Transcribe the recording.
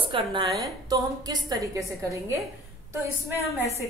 करना है तो हम किस तरीके से करेंगे, तो इसमें हम ऐसे।